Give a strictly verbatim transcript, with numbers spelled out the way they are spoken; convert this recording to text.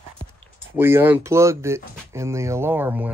We unplugged it and the alarm went.